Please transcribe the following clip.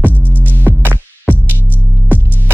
(no speech)